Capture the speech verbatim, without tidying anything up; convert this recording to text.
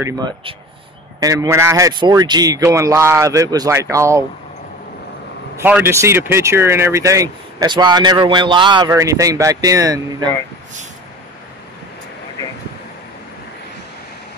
Pretty much. And when I had four G going live, it was like all hard to see the picture and everything. That's why I never went live or anything back then, you know. Right. I got you.